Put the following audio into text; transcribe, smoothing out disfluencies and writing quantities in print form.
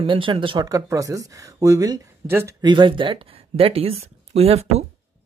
Mentioned the shortcut process, we will just revive that. That is, we have to